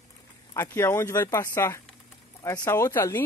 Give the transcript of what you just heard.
Aqui é onde vai passar essa outra linha.